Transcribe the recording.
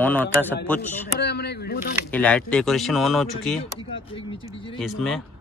On होता है सब कुछ। ये light decoration on हो चुकी है इसमें।